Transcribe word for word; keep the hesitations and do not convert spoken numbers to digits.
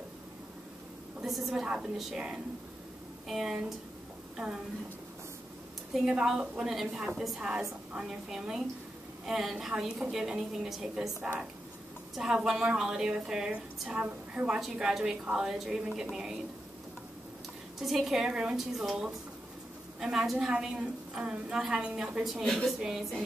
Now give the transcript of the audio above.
Well, this is what happened to Sharon. And um, think about what an impact this has on your family and how you could give anything to take this back. To have one more holiday with her, to have her watch you graduate college or even get married. To take care of her when she's old. Imagine having um, not having the opportunity to experience any.